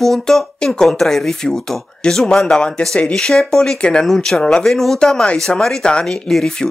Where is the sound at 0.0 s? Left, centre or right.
Centre.